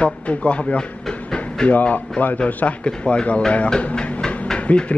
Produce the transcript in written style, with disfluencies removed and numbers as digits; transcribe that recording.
Kakkukahvia ja laitoin sähköt paikalle ja.